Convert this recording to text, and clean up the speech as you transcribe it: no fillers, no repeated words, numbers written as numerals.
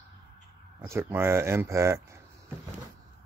I took my impact.